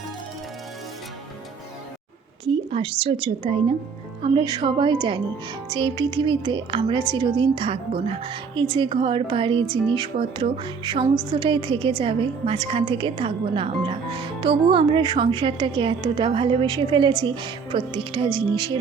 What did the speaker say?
কি আশ্চর্য, তাই না? আমরা সবাই জানি যে এই পৃথিবীতে আমরা চিরদিন থাকবো না। এই যে ঘর বাড়ি জিনিসপত্র সমস্তটাই থেকে যাবে, মাঝখান থেকে থাকবো না আমরা। তবুও আমরা সংসারটাকে এতটা ভালোবেসে ফেলেছি, প্রত্যেকটা জিনিসের।